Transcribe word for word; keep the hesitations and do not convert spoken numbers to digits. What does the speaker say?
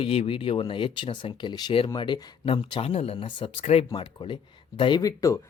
ಈ ವಿಡಿಯೋವನ್ನು ಹೆಚ್ಚಿನ ಸಂಖ್ಯೆಯಲ್ಲಿ ಶೇರ್ ಮಾಡಿ, ನಮ್ಮ ಚಾನಲನ್ನು ಸಬ್ಸ್ಕ್ರೈಬ್ ಮಾಡ್ಕೊಳ್ಳಿ ದಯವಿಟ್ಟು.